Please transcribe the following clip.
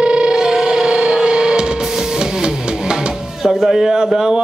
Тогда я дам.